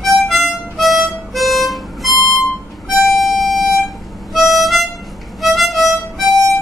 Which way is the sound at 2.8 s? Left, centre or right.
Centre.